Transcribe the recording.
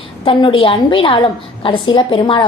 தன்னுடைய அன்பினாலும் கடைசியில பெருமாளை.